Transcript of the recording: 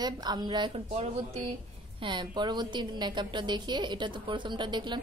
আমরা এখন পরবর্তী মেকআপটা দেখি। এটা তো প্রথমটা দেখলাম।